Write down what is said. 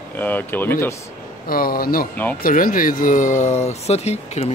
Kilometers? No. No? The range is 30 kilometers.